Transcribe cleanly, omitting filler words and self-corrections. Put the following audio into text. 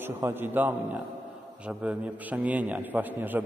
Przychodzi do mnie, żeby mnie przemieniać, właśnie żeby.